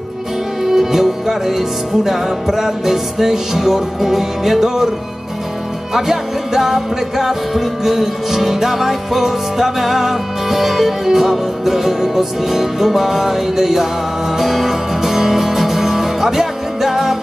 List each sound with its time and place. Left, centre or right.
0.7 s music: centre
5.9 s music: centre